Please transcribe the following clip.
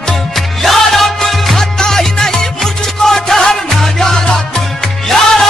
या रब, आता ही नहीं मुझको ठहरना या रब, या।